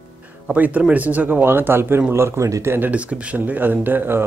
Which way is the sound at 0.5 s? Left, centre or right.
Centre.